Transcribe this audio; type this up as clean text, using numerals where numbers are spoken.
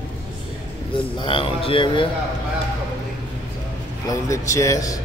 Little lounge area. Play a little chess.